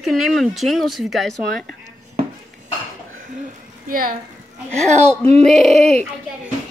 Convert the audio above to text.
You can name him Jingles if you guys want. Yeah. Help me!